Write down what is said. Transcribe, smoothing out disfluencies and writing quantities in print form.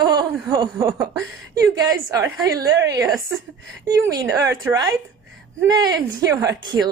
Oh, you guys are hilarious. You mean Earth, right? Man, you are killing.